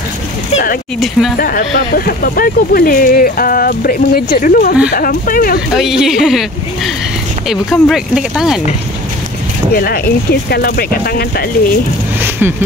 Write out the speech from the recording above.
Tak lagi. Tidak nak. Tak, apa-apa kau boleh break mengejut dulu. Aku tak sampai weh aku. Oh iya. Eh, bukan break dekat tangan ke? Yalah, in case kalau break kat tangan tak boleh.